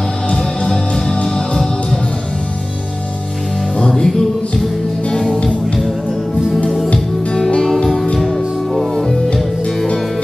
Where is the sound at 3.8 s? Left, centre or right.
Centre.